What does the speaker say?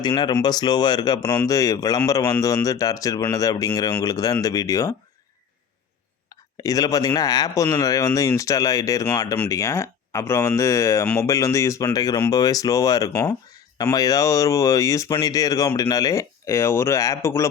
பார்த்திங்கன்னா ரொம்ப ஸ்லோவாக இருக்குது. அப்புறம் வந்து விளம்பரம் வந்து வந்து டார்ச்சர் பண்ணுது அப்படிங்கிறவங்களுக்கு தான் இந்த வீடியோ. இதில் பார்த்திங்கன்னா ஆப் வந்து நிறைய வந்து இன்ஸ்டால் ஆகிட்டே இருக்கும் ஆட்டோமேட்டிக்காக. அப்புறம் வந்து மொபைல் வந்து யூஸ் பண்ணுறதுக்கு ரொம்பவே ஸ்லோவாக இருக்கும். நம்ம ஏதாவது ஒரு யூஸ் பண்ணிகிட்டே இருக்கோம் அப்படின்னாலே ஒரு ஆப்புக்குள்ளே.